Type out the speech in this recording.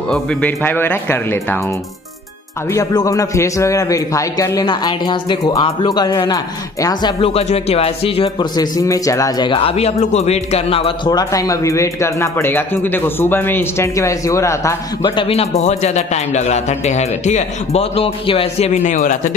Verify वगैरह कर लेता हूँ। अभी आप लोग अपना फेस वगैरह वेरीफाई कर लेना। एंड यहाँ से देखो आप लोग का जो है ना, यहाँ से आप लोग का जो है केवाईसी जो है प्रोसेसिंग में चला जाएगा। अभी आप लोग को वेट करना होगा, थोड़ा टाइम अभी वेट करना पड़ेगा, क्योंकि देखो सुबह में इंस्टेंट केवाईसी हो रहा था, बट अभी ना बहुत ज्यादा टाइम लग रहा था, ठीक है, बहुत लोगों की केवाईसी अभी नहीं हो रहा था।